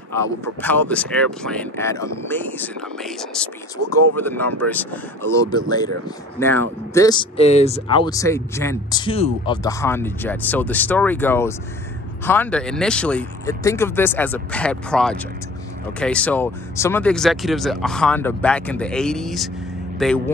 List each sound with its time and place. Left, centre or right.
0.1 s speech: centre
3.8 s speech: right
4.2 s speech: centre